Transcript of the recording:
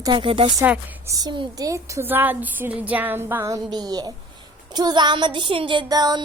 Arkadaşlar, şimdi tuzağa düşüreceğim Bambi'yi. Tuzağıma düşünce de onu